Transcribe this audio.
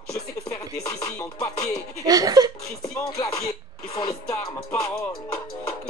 Je sais faire des zizi en papier et Christian clavier. Ils font les stars, ma parole.